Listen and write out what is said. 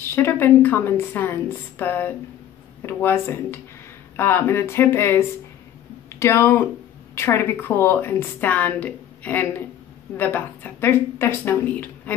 Should have been common sense, but it wasn't. And the tip is, don't try to be cool and stand in the bathtub. There's no need. I